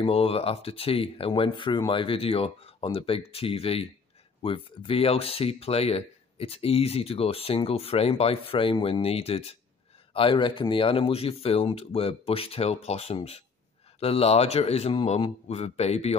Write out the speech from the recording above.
Over after tea and went through my video on the big TV. With VLC player, it's easy to go single frame by frame when needed. I reckon the animals you filmed were bushtail possums. The larger is a mum with a baby.